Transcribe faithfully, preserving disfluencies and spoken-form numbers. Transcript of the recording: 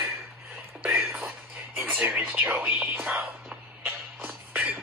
Poo. And so is Joey.